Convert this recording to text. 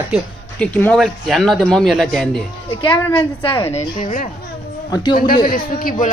त्यो मोबाइल ध्यान नदे, मम्मीहरूलाई ध्यान they. Cameraman त चाहियो भने त्यो एउटा। अनि त्यो उसले तपाईँले सुकी बोला।